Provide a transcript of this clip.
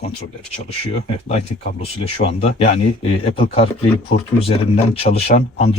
Kontrolleri çalışıyor. Evet, Lightning kablosuyla şu anda yani Apple CarPlay portu üzerinden çalışan Android